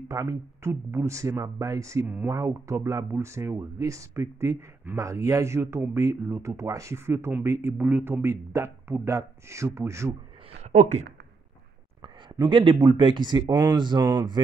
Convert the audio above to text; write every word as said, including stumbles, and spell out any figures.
Pami tout boul sen m ap bay, se mwa oktòb la boul sen yo respekte, maryaj yo tonbe, loto twa chif yo tonbe, e boul yo tonbe dat pou dat, jou pou jou. Ok. Nou gen de boul pè ki se onz,